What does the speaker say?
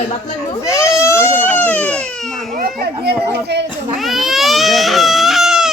ভাত লাগবো।